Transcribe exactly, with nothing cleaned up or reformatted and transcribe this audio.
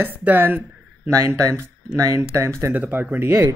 Less than nine times nine times ten to the power twenty-eight.